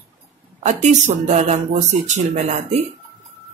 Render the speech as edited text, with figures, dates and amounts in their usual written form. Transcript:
अति सुंदर रंगों से झिलमिलाते।